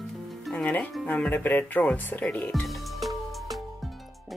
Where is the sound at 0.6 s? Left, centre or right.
Left.